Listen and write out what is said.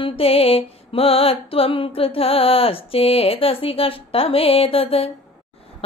തേ മാ ത്വം കൃതാശ്ചേതസി കഷ്ടമേതത്.